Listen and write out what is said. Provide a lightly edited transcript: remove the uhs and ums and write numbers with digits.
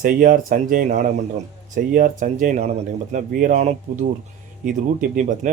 செய்யார் சஞ்சய் நாடகமன்றம். செய்யார் சஞ்சய் நாடகமன்றம் பார்த்தீங்கன்னா வீராணம் புதூர். இது ரூட் எப்படின்னு பார்த்தீங்கன்னா.